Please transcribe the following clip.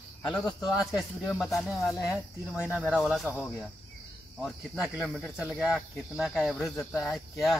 Hello दोस्तों, आज का इस वीडियो में बताने वाले हैं 3 महीना मेरा ओला का हो गया और कितना किलोमीटर चल गया, कितना का एवरेज देता है, क्या।